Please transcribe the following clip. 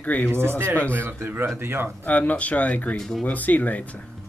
Agree. It's the steering wheel of the yacht. I'm not sure I agree, but we'll see later.